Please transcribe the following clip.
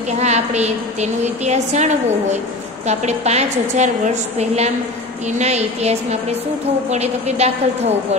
કે હા, આપણે તેનો ઇતિહાસ જાણવો હોય તો આપણે 5000 વર્ષ પહેલાં એના ઇતિહાસમાં આપણે શું થવું પડે? તો કે દાખલ થવું પડે.